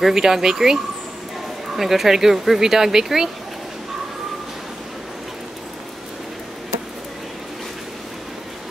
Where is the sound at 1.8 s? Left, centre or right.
Centre.